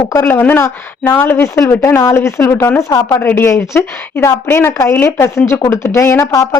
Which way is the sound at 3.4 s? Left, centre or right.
Left.